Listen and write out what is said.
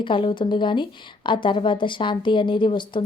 కలుగుతుంది కానీ ఆ తర్వాత శాంతి అనేది వస్తుంది.